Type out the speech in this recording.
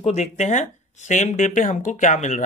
को देखते हैं सेम डे पे हमको क्या मिल रहा है।